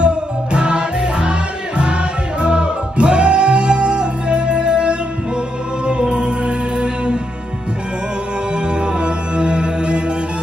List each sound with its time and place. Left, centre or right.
0.0 s music: right
2.4 s music: right
9.0 s music: right